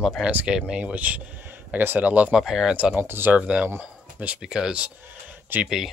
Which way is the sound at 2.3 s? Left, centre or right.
Centre.